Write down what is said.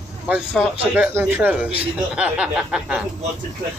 My farts are better than Trevor's.